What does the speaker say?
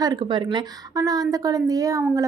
இருக்குது பாருங்களேன். ஆனால் அந்த குழந்தையே அவங்கள.